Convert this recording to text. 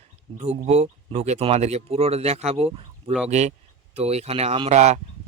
ঢুকবো, ঢুকে তোমাদেরকে পুরোটা দেখাবো ব্লগে। তো এখানে আমরা।